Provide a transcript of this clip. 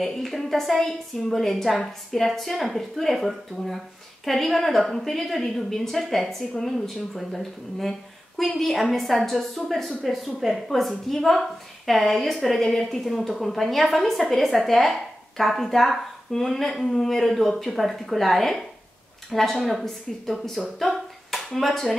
Il 36 simboleggia anche ispirazione, apertura e fortuna, che arrivano dopo un periodo di dubbi e incertezze come luce in fondo al tunnel. Quindi è un messaggio super super super positivo. Io spero di averti tenuto compagnia. Fammi sapere se a te capita un numero doppio particolare. Lasciamelo qui scritto qui sotto. Un bacione.